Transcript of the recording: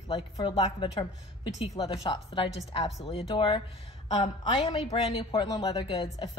Like, for lack of a term, boutique leather shops that I just absolutely adore. I am a brand new Portland Leather Goods.